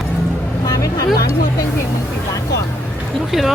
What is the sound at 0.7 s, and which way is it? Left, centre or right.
Vehicle, left.